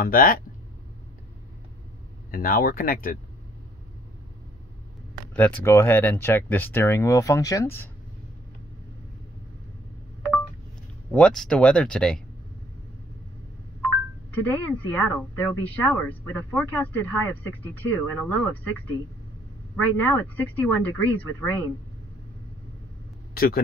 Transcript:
On that, and now we're connected. Let's go ahead and check the steering wheel functions. What's the weather today? Today in Seattle, there will be showers with a forecasted high of 62 and a low of 60. Right now it's 61 degrees with rain. To